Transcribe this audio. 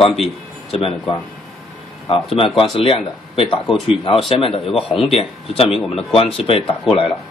关闭这边的光，好，这边的光是亮的，被打过去，然后下面的有个红点，就证明我们的光是被打过来了。